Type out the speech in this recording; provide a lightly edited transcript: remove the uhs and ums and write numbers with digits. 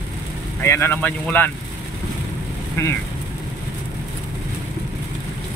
Ayan na naman yung ulan.